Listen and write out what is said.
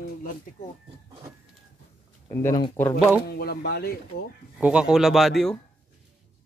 Lantik ko. Ganda ng kurba oh. Walang bali, oh. Coca-Cola body oh.